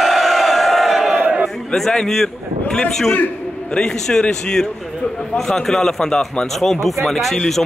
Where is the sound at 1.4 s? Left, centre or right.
Centre.